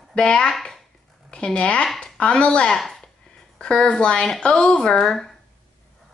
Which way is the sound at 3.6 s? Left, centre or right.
Centre.